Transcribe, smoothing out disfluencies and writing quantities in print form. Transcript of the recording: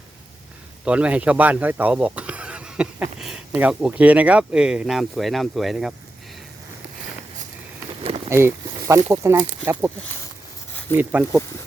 ตอนไว้ให้ชาวบ้านเขาไอ้เต๋อบอก นะครับโอเคนะครับเออน้ำสวยน้ำสวยนะครับ ไอ้ฟันครบทนายดับครบ มีดฟันครบ